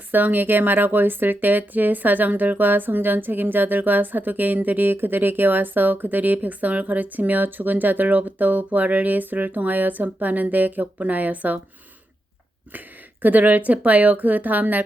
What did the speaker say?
백성에게 말하고 있을 때 제사장들과 성전 책임자들과 사두개인들이 그들에게 와서 그들이 백성을 가르치며 죽은 자들로부터 부활을 예수를 통하여 전파하는 데 격분하여서 그들을 체포하여 그 다음날.